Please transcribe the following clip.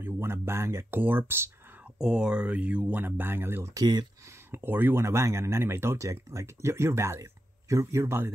You want to bang a corpse, or you want to bang a little kid, or you want to bang an inanimate object, like you're valid. You're valid.